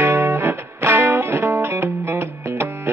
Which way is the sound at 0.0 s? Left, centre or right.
Right.